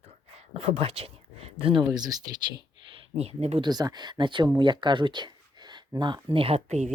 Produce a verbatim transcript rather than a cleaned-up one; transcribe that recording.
До побачення. До нових зустрічей. Ні, не буду за, на цьому, як кажуть, на негативі.